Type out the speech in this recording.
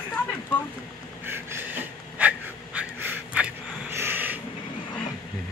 Stop it, both.